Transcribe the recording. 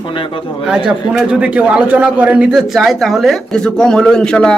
ফোনে কথা বলে। আচ্ছা, ফোনে যদি কেউ আলোচনা করে নিতে চায় তাহলে কিছু কম হলেও ইনশাল্লাহ।